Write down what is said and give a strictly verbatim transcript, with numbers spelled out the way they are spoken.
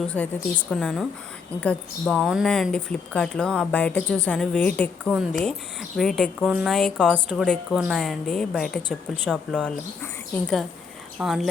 Shoes అయితే తీసుకున్నాను. ఇంకా బాగున్నాయండి ఫ్లిప్కార్ట్లో. ఆ బయట చూసాను, వెయిట్ ఎక్కువ ఉంది. వెయిట్ ఎక్కువ ఉన్నాయి, కాస్ట్ కూడా ఎక్కువ ఉన్నాయండి బయట చెప్పుల షాప్లో వాళ్ళు. ఇంకా ఆన్లైన్.